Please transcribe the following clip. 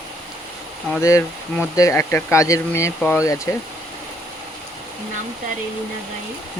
আমাদের মধ্যে একটা কাজের মেয়ে পাওয়া গেছে। নাম তার এলিনা গাইন।